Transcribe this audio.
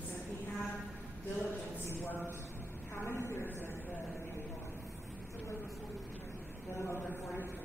And he had diligence. He worked how many years at the Naval? A little over 43. A little over 43.